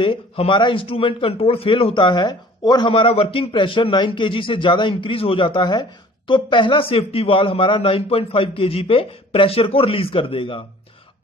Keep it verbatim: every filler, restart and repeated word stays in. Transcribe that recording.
हमारा instrument control fail होता है और हमारा working pressure nine KG से ज्यादा इंक्रीज हो जाता है तो पहला सेफ्टी वाल्व हमारा nine point five KG पे प्रेशर को रिलीज कर देगा।